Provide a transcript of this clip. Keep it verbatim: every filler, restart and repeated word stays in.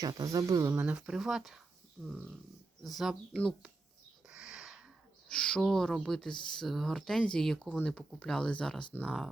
Дівчата забили мене в приват. М, За, ну, що робити з гортензією, яку вони покупляли зараз на